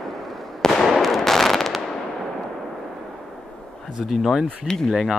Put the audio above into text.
Also die neuen fliegen länger.